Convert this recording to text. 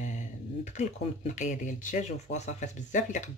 نذكر لكم التنقية ديال الدجاج وفي وصفات بزاف اللي.